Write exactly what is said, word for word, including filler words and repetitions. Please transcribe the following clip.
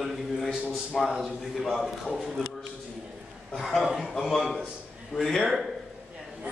Give you a nice little smile as you think about the cultural diversity um, among us. Ready to hear it? Yes.